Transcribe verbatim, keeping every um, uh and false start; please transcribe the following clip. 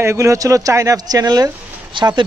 এগুলি হচ্ছিল চায়না চ্যানেলের সাথে।